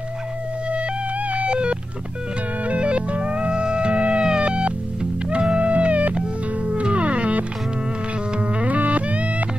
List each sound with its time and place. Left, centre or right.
1.3 s music: right
8.5 s music: right